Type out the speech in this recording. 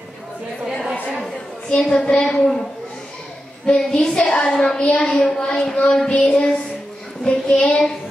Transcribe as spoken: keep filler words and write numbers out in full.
ciento tres, uno. Bendice, alma mía, Jehová, y no olvides de que